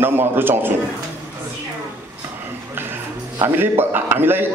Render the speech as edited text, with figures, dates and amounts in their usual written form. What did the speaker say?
म रुचाउँछु। हामीलाई।